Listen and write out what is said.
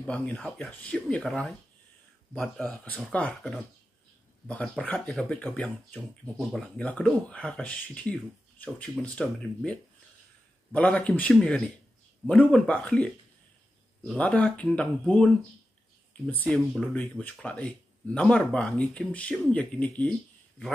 Ba ngin hap ïa shim ïa ka rai bad ka sorkar ka don ba kan pyrkhat ïa ka bit ka biang jong kiba bun balang. Ngi la kdew ha ka shithi ruh sha u Chief Minister mynta miet ba lada kim shim ïa kane, mano ban bah khlieh lada kin dang bun ki mynsiem ba lui lui kiba shu khlad ei, namar ba ngi kim shim ïa kine ki.